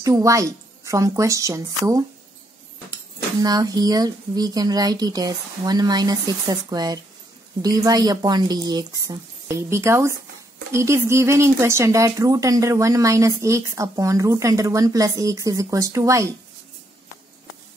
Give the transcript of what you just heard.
To y from question. So now here we can write it as 1 minus x square dy upon dx, because it is given in question that root under 1 minus x upon root under 1 plus x is equals to y.